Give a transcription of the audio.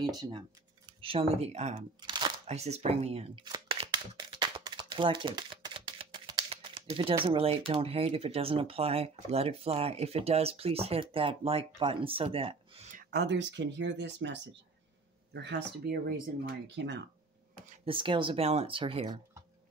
Need to know. Show me the Isis, bring me in. Collective. If it doesn't relate, don't hate. If it doesn't apply, let it fly. If it does, please hit that like button so that others can hear this message. There has to be a reason why it came out. The scales of balance are here.